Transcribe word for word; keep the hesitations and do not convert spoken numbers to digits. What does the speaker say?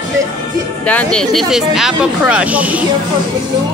Done this. This is Apple Crush.